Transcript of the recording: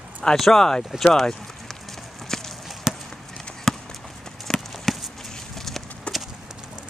I tried. I tried.